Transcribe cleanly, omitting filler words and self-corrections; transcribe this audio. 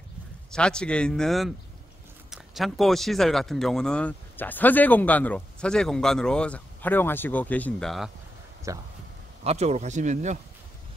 좌측에 있는 창고 시설 같은 경우는 자, 서재 공간으로 활용하시고 계신다. 자, 앞쪽으로 가시면요.